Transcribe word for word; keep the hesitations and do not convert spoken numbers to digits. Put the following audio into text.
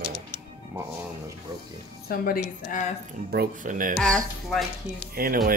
My arm is broken. Somebody's ass. Broke finesse. Ass like he's. Anyway.